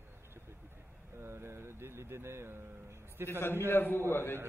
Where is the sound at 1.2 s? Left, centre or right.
Right.